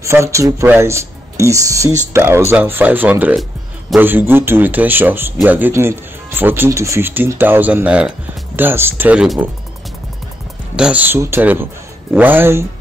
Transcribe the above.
Factory price is 6,500, but if you go to retail shops, you are getting it 14 to 15,000 naira. That's terrible. That's so terrible. Why?